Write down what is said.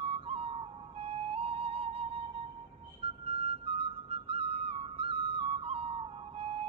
(no speech)